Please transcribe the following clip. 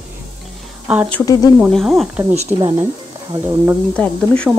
আর ছুটির দিন মনে হয় একটা মিষ্টি বানাই, তাহলে অন্যদিন তো একদমই সময়।